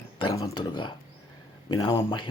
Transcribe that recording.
ధనవంతులుగా మీ నామ మహిమ.